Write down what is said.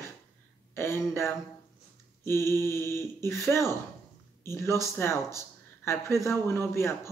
And he fell. He lost out. I pray that will not be our